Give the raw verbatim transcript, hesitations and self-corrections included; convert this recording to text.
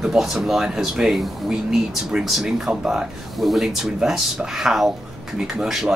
The bottom line has been we need to bring some income back. We're willing to invest, but how can we commercialise?